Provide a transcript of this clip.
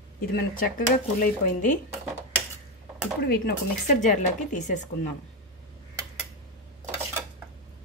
ఇది మనకు చక్కగా కూల్ అయిపోయింది. ఇప్పుడు వీటిని ఒక మిక్సర్ జార్లోకి తీసేసుకుందాం.